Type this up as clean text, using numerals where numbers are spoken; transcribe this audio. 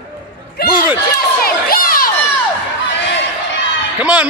Move it. Justin, go! Come on.